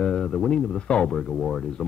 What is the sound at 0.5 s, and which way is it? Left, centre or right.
Speech, centre.